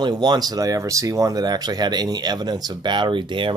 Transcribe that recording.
Only once did I ever see one that actually had any evidence of battery damage.